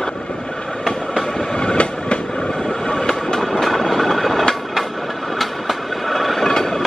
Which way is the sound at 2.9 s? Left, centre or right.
Centre.